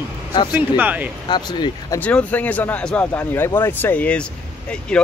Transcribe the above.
So think about it. Absolutely. And do you know the thing is on that as well, Danny, right? What I'd say is, you know,